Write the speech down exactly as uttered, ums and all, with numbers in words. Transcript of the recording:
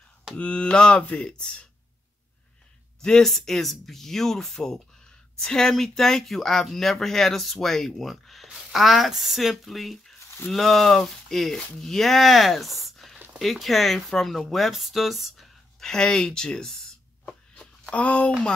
Love it. This is beautiful. Tammy, thank you. I've never had a suede one. I simply love it. Yes. It came from the Webster's Pages. Oh my.